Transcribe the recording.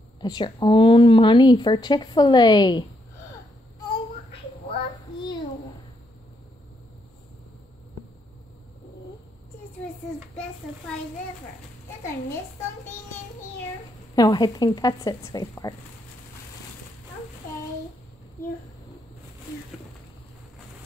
That's your own money for Chick-fil-A. Oh, I love you. This was the best surprise ever. Did I miss something in here? No, I think that's it, sweetheart. Okay. You.